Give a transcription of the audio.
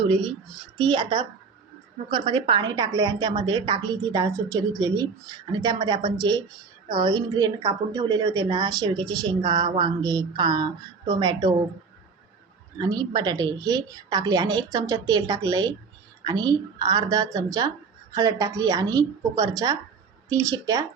ठेवलेली ती आता कुकरमध्ये पाणी टाकले आणि त्यामध्ये टाकली ती डाळ स्वच्छ धुतलेली. आणि त्यामध्ये आपण जे इन्ग्रेडियंट कापून ठेवलेले होते ना, शेवग्याचे शेंगा, वांगे, टोमॅटो आणि बटाटे हे टाकले आणि 1 चमचा तेल टाकलं आहे आणि अर्धा चमचा हळद टाकली आणि कुकरच्या 3 शिट्ट्या.